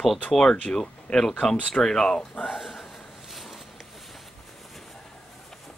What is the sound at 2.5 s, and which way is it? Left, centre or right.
Speech, centre.